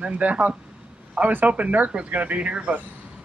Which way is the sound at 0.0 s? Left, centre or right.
Right.